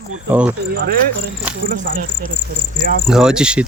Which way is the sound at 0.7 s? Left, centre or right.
Right.